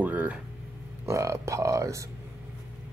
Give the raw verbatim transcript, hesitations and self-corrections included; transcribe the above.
Older uh, pies.